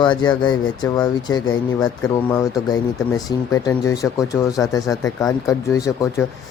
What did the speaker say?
આજે આ ગાય વેચવા આવી છે. ગાયની વાત કરવામાં આવે તો ગાયની તમે સિંગ પેટર્ન જોઈ શકો છો, સાથે સાથે કાન કટ જોઈ શકો છો.